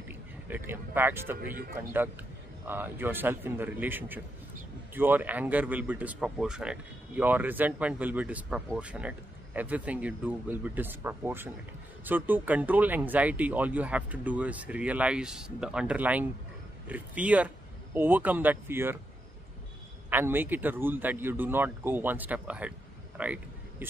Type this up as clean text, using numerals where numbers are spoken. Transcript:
It impacts the way you conduct yourself in the relationship. Your anger will be disproportionate. Your resentment will be disproportionate. Everything you do will be disproportionate. So to control anxiety, all you have to do is realize the underlying fear, overcome that fear, and make it a rule that you do not go one step ahead, right? You